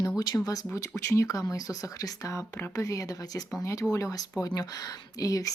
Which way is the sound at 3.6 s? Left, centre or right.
Left.